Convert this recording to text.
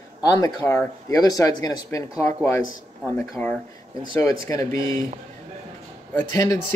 on the car. The other side's going to spin clockwise on the car, and so it's going to be a tendency.